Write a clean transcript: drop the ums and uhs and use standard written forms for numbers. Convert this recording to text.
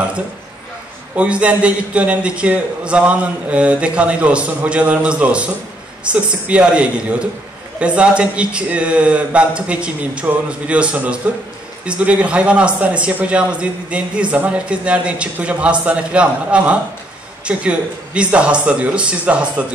Vardı. O yüzden de ilk dönemdeki zamanın dekanıyla olsun, hocalarımızla olsun sık sık bir araya geliyorduk. Ve zaten ilk ben tıp hekimiyim, çoğunuz biliyorsunuzdur. Biz buraya bir hayvan hastanesi yapacağımız dendiği zaman herkes nereden çıktı hocam, hastane falan var ama çünkü biz de hasta diyoruz, siz de hasta diyorsunuz.